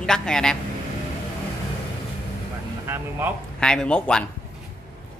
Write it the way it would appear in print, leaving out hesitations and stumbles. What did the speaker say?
Đất nha anh em. Hoành 21. 21 hoành.